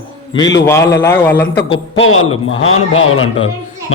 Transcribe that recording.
వీళ్ళు వాళ్ళలాగా వాళ్ళంతా గొప్ప వాళ్ళు, మహానుభావులు అంటారు.